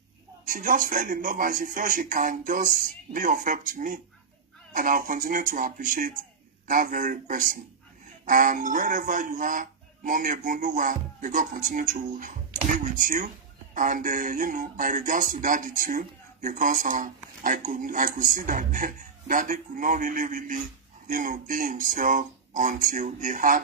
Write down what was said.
She just fell in love and she felt she can just be of help to me. And I'll continue to appreciate that very person. And wherever you are, Mommy Ebunoluwa, may God continue to be with you. And my regards to Daddy too, because I could see that Daddy could not really, really be himself until he had.